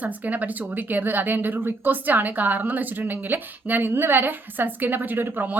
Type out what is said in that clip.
സൺസ്ക്രീനെ പറ്റി ചോദിക്കരുത്. അത് എന്റെ ഒരു റിക്വസ്റ്റ് ആണ്. കാരണം എന്ന് വെച്ചിട്ടുണ്ടെങ്കിൽ ഞാൻ ഇന്ന് വരെ സൺസ്ക്രീനെ പറ്റിയിട്ട് ഒരു പ്രൊമോഷൻ